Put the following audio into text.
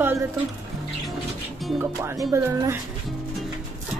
डाल देता हूँ, इनको पानी बदलना है।